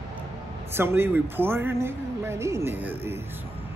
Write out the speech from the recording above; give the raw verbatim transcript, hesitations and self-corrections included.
Some of these reporter niggas, man, these niggas is.